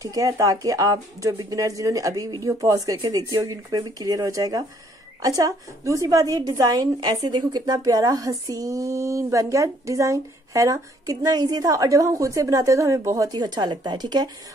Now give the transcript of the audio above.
ठीक है, ताकि आप जो बिगिनर्स जिन्होंने अभी वीडियो पॉज करके देखी होगी उनको भी क्लियर हो जाएगा। अच्छा, दूसरी बात, ये डिजाइन ऐसे देखो कितना प्यारा हसीन बन गया डिजाइन, है ना, कितना इजी था। और जब हम खुद से बनाते हैं तो हमें बहुत ही अच्छा लगता है, ठीक है।